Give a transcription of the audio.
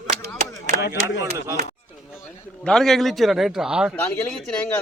దానికి ఎగిలిచ్చిరా డైరెక్టరా? దానికి వెలిగించిన ఏం కాదు.